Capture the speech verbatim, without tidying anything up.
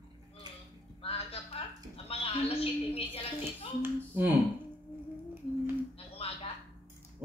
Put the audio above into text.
Mm. Maaga pa. Ang mga alas siyete trenta lang dito Mm. ng umaga.